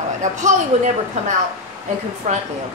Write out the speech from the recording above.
Now, Polly will never come out and confront me, okay?